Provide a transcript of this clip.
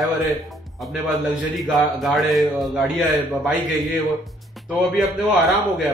है, अपने पास लग्जरी गाड़ियाँ है, बाइक है, ये वो, तो अभी अपने को आराम हो गया।